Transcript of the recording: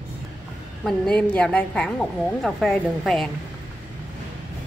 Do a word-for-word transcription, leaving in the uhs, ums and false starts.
Mình nêm vào đây khoảng một muỗng cà phê đường phèn.